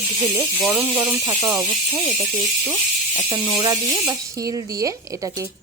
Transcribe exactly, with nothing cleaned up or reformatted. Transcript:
ঢেলে গরম গরম থাকা অবস্থায় এটাকে একটু একটা নোড়া দিয়ে বা শিল দিয়ে এটাকে।